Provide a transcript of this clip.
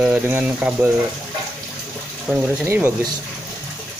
Dengan kabel konfigurasi ini bagus.